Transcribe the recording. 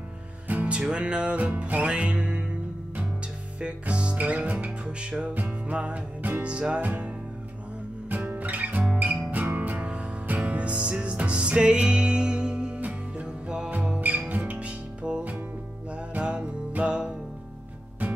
To another point to fix the push of my desire on. This is the state of all the people that I love.